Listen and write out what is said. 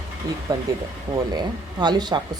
ಈಗ ಬಂದಿದೆ ಓಲೆ. ಪಾಲಿಶ್.